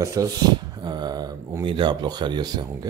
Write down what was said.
उम्मीद है आप लोग खैरियत से होंगे।